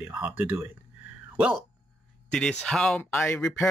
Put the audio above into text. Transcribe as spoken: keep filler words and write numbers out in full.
How to do it. Well, this is how I repair.